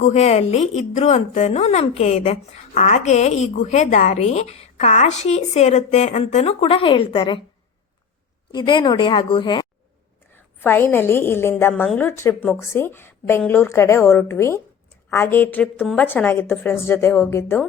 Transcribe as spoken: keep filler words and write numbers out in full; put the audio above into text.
ಗುಹೆಯಲ್ಲಿ ಇದ್ರು ಅಂತನೂ ನಂಬಿಕೆ ಇದೆ. ಹಾಗೆ ಈ ಗುಹೆ ದಾರಿ ಕಾಶಿ ಸೇರುತ್ತೆ ಅಂತನೂ ಕೂಡ ಹೇಳ್ತಾರೆ. ಇದೇ ನೋಡಿ ಆ ಗುಹೆ. ಫೈನಲಿ ಇಲ್ಲಿಂದ ಮಂಗಳೂರು ಟ್ರಿಪ್ ಮುಗಿಸಿ ಬೆಂಗಳೂರು ಕಡೆ ಹೊರಟ್ವಿ. ಹಾಗೆ ಈ ಟ್ರಿಪ್ ತುಂಬ ಚೆನ್ನಾಗಿತ್ತು, ಫ್ರೆಂಡ್ಸ್ ಜೊತೆ ಹೋಗಿದ್ದು.